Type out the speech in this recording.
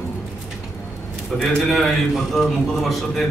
അദ്ദേഹത്തിന് ഈ 10-30 വർഷത്തെ.